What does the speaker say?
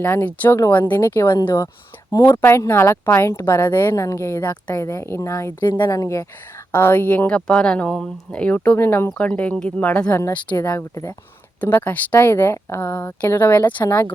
ನಿಜವಾಗ್ಲೂ ಒಂದು ದಿನಕ್ಕೆ ಒಂದು 3 ಪಾಯಿಂಟ್ 4 ಪಾಯಿಂಟ್ ಬರೋದೇ ನನಗೆ ಇದಾಗ್ತಾಯಿದೆ. ಇನ್ನು ಇದರಿಂದ ನನಗೆ ಹೆಂಗಪ್ಪ ನಾನು ಯೂಟ್ಯೂಬ್ನ ನಂಬ್ಕೊಂಡು ಹೆಂಗೆ ಇದು ಮಾಡೋದು ಅನ್ನೋಷ್ಟು ಇದಾಗ್ಬಿಟ್ಟಿದೆ. ತುಂಬ ಕಷ್ಟ ಇದೆ. ಕೆಲವರವೆಲ್ಲ ಚೆನ್ನಾಗಿ.